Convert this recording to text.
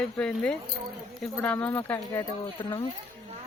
అయిపోయింది. ఇప్పుడు అమ్మమ్మ కాడికి అయితే పోతున్నాం.